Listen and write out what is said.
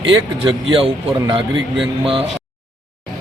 એક જગ્યા ઉપર નાગરિક બેંકમાં.